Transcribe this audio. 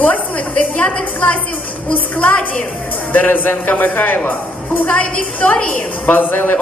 Восьмих, дев'ятих класів у складі Дерезенка Михайла, Бугай Вікторії, Базели.